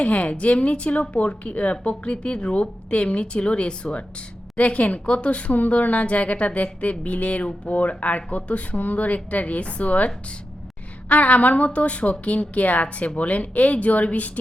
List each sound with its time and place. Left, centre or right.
0.0 s speech: left
11.1 s speech: left